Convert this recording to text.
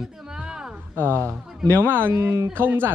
Nếu mà không giả.